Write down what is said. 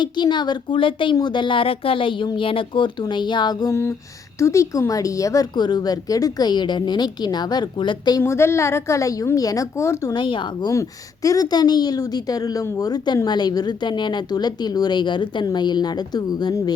நினைக்கின் அவர் குலத்தை முதல் அறக்கலையும் எனக்கோர் துணையாகும். துதிக்கும் அடியவர்க்கொருவர் கெடுக்க இடர் நினைக்கின் அவர் குலத்தை முதல் அறக்கலையும் எனக்கோர் துணையாகும். திருத்தணியில் உதித்தருளும் ஒருத்தன் மலை விருத்தன் என துலத்தில் உறை கருத்தன் மயில் நடத்துகுகன்.